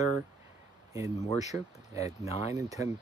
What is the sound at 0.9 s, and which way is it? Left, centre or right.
Speech, centre.